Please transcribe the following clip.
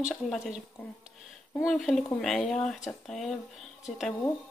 ان شاء الله تعجبكم. المهم خليكم معايا حتى يطيبوا.